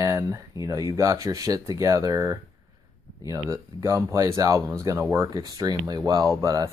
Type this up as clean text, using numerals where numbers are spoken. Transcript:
You know, you got your shit together. You know, the Gunplay's album is going to work extremely well, but I